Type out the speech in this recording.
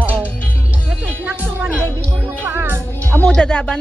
Oo. Kasi snack to one day before mo pa. Amo dadaban.